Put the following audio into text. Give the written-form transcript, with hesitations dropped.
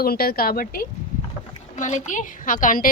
ఉంటుంది కాబట్టి మనకి ఆ కంటైనర్.